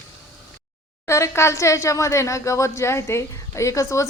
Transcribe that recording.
तर कालच्या याच्यामध्ये ना गवत जे आहे ते एकच वजन.